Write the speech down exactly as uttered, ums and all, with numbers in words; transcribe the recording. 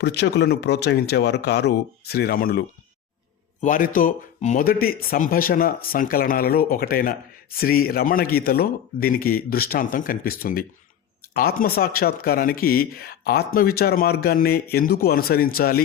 పృచ్ఛకులను ప్రోత్సహించేవారు car శ్రీరమణులు. వారితో మొదటి సంభాషణ సంకలనాలలో ఒకటైన శ్రీ రమణ గీతలో దీనికి దృష్టాంతం కనిపిస్తుంది. ఆత్మసాక్షాత్కారానికి ఆత్మవిచార మార్గాన్నే ఎందుకు అనుసరించాలి?